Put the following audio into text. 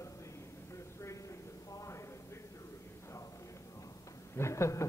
The administration define a victory in South Vietnam?